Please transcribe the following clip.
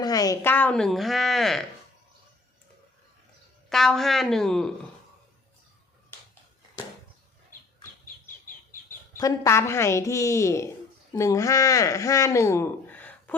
ให้915 951เพิ่นตัดให้ที่1551